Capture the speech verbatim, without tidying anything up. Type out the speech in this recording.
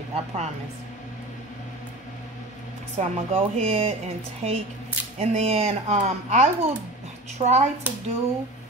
I promise. So I'm gonna go ahead and take, and then um, I will try to do